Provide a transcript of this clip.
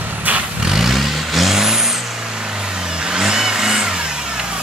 (no speech)